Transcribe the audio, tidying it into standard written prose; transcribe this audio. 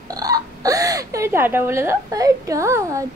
Tata বলে দাও, tata.